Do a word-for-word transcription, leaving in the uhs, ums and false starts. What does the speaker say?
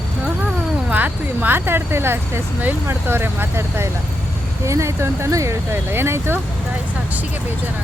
ಮಾತು ಮಾತಾಡ್ತಾ ಇಲ್ಲ ಅಷ್ಟೇ, ಸ್ಮೈಲ್ ಮಾಡ್ತವ್ರೆ, ಮಾತಾಡ್ತಾ ಇಲ್ಲ. ಏನಾಯ್ತು ಅಂತಾನೂ ಹೇಳ್ತಾ ಇಲ್ಲ. ಏನಾಯ್ತು? ಸಾಕ್ಷಿಗೆ ಬೇಜಾರಾಗ್ತದೆ.